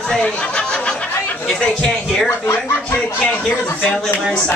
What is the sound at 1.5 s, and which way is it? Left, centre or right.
Speech, centre.